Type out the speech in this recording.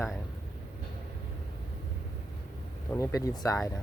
ได้ ตรงนี้เป็นดินทรายนะ